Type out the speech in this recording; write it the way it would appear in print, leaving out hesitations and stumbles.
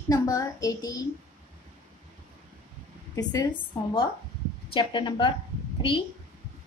Number 18. This is homework, chapter number 3.